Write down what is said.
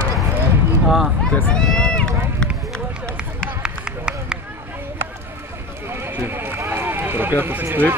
כסף. תקשיב, אתה לוקח עושה strip.